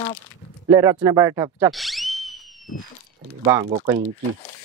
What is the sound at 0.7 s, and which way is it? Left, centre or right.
Speech, centre.